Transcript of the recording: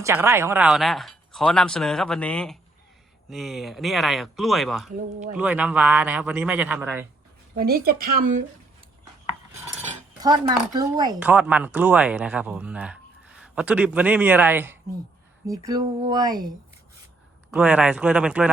จากไร่ของเรานะ ขอนำเสนอครับวันนี้ นี่อันนี้อะไรอะกล้วยป่ะ กล้วย กล้วยน้ำว้านะครับ วันนี้แม่จะทำอะไร วันนี้จะทำทอดมันกล้วย ทอดมันกล้วยนะครับผมนะวัตถุดิบวันนี้มีอะไร นี่ มีกล้วย กล้วยอะไรกล้วยต้องเป็นกล้วย